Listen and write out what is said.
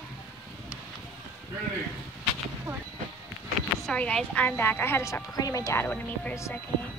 Sorry guys, I'm back. I had to stop recording. My dad wanted me for a second.